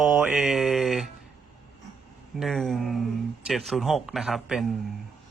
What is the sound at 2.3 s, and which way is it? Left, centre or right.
Speech, centre.